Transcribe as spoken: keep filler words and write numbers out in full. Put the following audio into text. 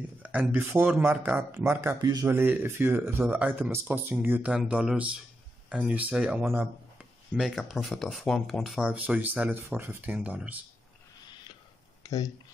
And before markup, markup usually if you if the item is costing you ten dollars and you say I wanna make a profit of one point five, so you sell it for fifteen dollars. Okay.